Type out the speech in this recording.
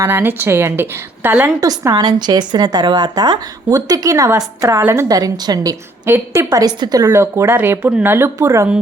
స్నానాన్ని చేయండి. తలంటు స్నానం చేసిన తర్వాత ఉతికిన వస్త్రాలను ధరించండి. ఎట్టి పరిస్థితులలో కూడా రేపు నలుపు రంగు.